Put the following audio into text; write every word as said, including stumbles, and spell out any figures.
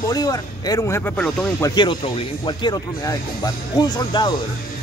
Bolívar era un jefe de pelotón en cualquier otro, en cualquier otra unidad de combate. Un soldado de